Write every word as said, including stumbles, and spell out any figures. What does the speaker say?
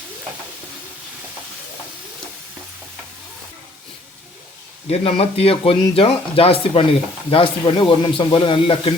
இது நம்ம தீயை கொஞ்சம் ஜாஸ்தி பண்ணிக்கிறோம். ஜாஸ்தி பண்ணி ஒரு நிமிஷம் போல் நல்லா கிண்டி.